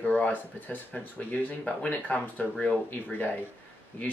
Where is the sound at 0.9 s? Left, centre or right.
Centre; by 4.1 s left.